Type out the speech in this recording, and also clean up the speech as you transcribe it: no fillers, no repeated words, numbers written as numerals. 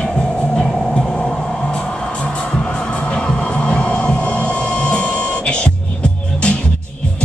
You sure you wanna be with me?